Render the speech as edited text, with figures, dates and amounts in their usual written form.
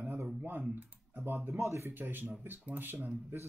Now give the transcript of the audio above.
Another one about the modification of this question, and this